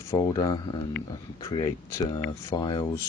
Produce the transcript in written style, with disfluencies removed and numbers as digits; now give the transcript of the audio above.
Folder, and I can create files.